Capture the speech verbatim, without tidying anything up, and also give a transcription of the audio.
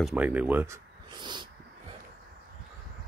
It's making it worse.